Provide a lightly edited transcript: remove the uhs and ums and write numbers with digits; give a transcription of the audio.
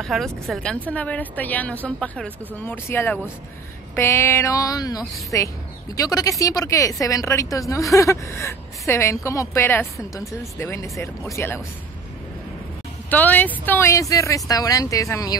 Pájaros que se alcanzan a ver hasta allá no son pájaros, que son murciélagos, pero no sé. Yo creo que sí, porque se ven raritos, ¿no? Se ven como peras, entonces deben de ser murciélagos. Todo esto es de restaurantes, amigos.